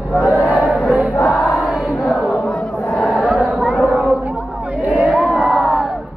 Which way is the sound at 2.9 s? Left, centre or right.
Left.